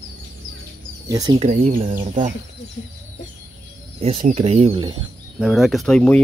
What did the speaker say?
Es increíble, de verdad. Es increíble. La verdad que estoy muy